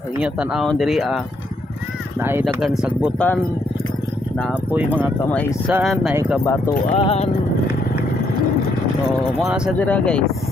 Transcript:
Ang inyo tan-awon diri naay daghan sagbutan, naapoy mga kamaisan, naay kabatuan. So mo na sa dira, guys.